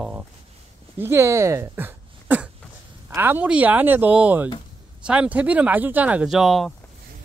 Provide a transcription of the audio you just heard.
이게 아무리 안 해도 사장님 퇴비를 많이 줬잖아, 그죠?